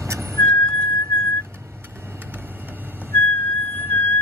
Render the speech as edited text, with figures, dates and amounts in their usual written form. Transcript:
(no speech)